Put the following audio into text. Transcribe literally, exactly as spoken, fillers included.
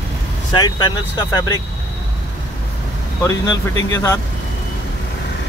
Side panels का fabric original fitting के साथ।